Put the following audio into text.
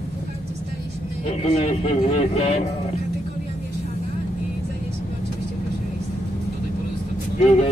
Puchar dostaliśmy Kategoria mieszana i zajęliśmy oczywiście pierwsze miejsce. Do tej pory.